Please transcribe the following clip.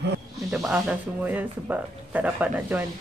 Minta maaf lah semua ya sebab tak dapat nak join.